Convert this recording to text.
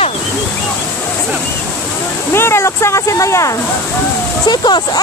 Miren lo que están haciendo allá. Chicos.